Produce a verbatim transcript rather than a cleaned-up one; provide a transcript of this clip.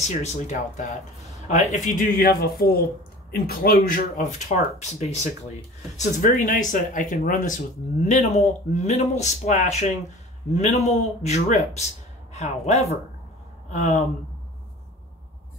Seriously doubt that. Uh, if you do, you have a full enclosure of tarps, basically. So it's very nice that I can run this with minimal, minimal splashing, minimal drips. However, um,